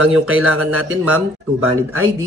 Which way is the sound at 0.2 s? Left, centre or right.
Right.